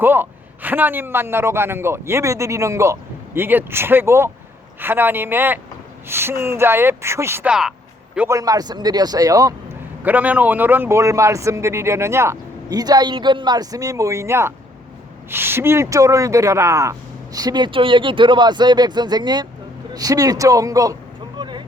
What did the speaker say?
하나님 만나러 가는 거, 예배 드리는 거, 이게 최고 하나님의 신자의 표시다. 요걸 말씀드렸어요. 그러면 오늘은 뭘 말씀드리려느냐? 이자 읽은 말씀이 뭐이냐? 11조를 드려라. 11조 얘기 들어봤어요, 백 선생님? 11조 헌금. 전번에.